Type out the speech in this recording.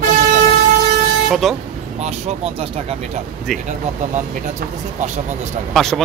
কত? 550 টাকা মিটার। জি। এটার বর্তমান মিটার চলতেছে 550 টাকা। 550।